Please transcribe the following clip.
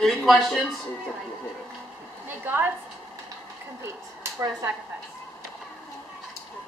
Any questions? May gods compete for the sacrifice.